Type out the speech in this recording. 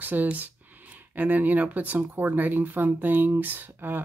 And then, you know, put some coordinating fun things.